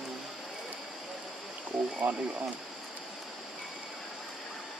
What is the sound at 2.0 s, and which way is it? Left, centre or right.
Speech, right.